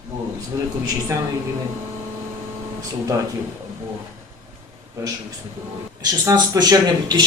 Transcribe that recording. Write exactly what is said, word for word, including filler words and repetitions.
Або з Великої Вітчизняної війни солдатів, або Першої світової. шістнадцятого червня дві тисячі.